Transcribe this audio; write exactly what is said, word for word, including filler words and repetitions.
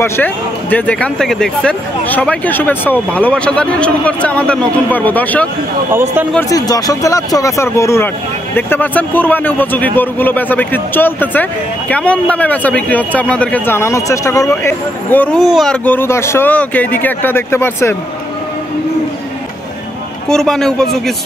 পাশে যে যেখান থেকে দেখছেন সবাইকে শুভেচ্ছা ও ভালোবাসা জানিয়ে শুরু করছে আমাদের নতুন পর্ব। দর্শক, অবস্থান করছি যশোর জেলার চৌগাছার গরুর হাট। দেখতে পাচ্ছেন কুরবানি উপযোগী গরুগুলো বেচা বিক্রি চলতেছে। কেমন দামে বেচা বিক্রি হচ্ছে আপনাদেরকে জানানোর চেষ্টা করব। গরু আর গরু দর্শক, এইদিকে একটা দেখতে পাচ্ছেন কুরবানি উপযোগী।